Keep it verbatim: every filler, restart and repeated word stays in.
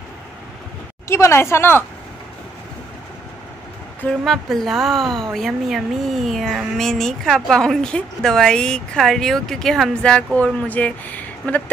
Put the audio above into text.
কি বনাইছা ন? Korma pulao, yummy yummy. मैं नहीं खा पाऊंगी, दवाई खा रही हूँ क्योंकि हमजा को और मुझे मतलब।